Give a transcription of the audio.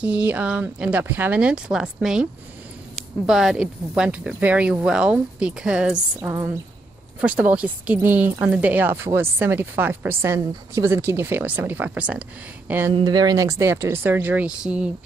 He ended up having it last May, but it went very well because, first of all, his kidney on the day off was 75%. He was in kidney failure, 75%. And the very next day after the surgery, he